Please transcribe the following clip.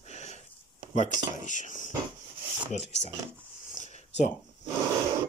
Wachsreich, würde ich sagen. So.